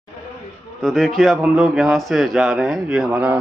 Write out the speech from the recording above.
तो देखिए अब हम लोग यहाँ से जा रहे हैं। ये हमारा